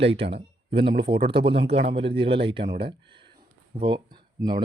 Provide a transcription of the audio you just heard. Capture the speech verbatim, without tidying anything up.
ലൈറ്റാണ്. ഇവൻ നമ്മൾ ഫോട്ടോ എടുത്ത പോലെ നമുക്ക് കാണാൻ പറ്റുന്ന രീതിയിലുള്ള ലൈറ്റാണ് ഇവിടെ. അപ്പോൾ നമ്മുടെ.